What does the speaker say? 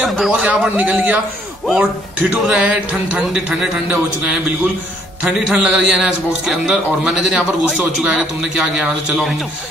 Boss यहाँ पर निकल गया और ठिठुर रहे हैं, ठंडे ठंडे ठंडे हो चुके हैं, बिल्कुल ठंडी ठंड लग रही है ना इस बॉक्स के अंदर। और मैनेजर यहाँ पर गुस्सा हो चुका है कि तुमने क्या किया यहाँ से, चलो हम।